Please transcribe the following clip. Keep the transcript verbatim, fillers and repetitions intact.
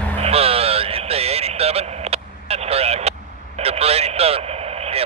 For, uh, you say eighty-seven? That's correct. Good for eighty-seven.